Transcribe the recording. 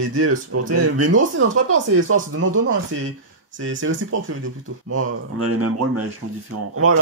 Aider, le supporter. Mais nous aussi, notre part, c'est soit c'est donnant-donnant, hein, c'est réciproque, je veux dire plutôt. Moi, On a les mêmes rôles, mais à échelons différents. Voilà.